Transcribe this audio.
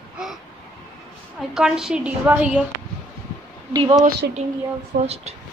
I can't see Diva here. Diva was sitting here first.